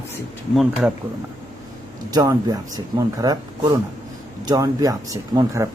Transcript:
Upset, মন খারাপ করো না। Don't be upset, মন খারাপ করো না। Don't be upset, মন খারাপ।